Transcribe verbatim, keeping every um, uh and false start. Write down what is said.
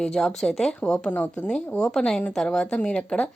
Jobs అయితే open అవుతుంది. Open అయిన తర్వాత మీరు అక్కడ.